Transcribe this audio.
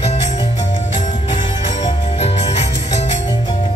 (no speech)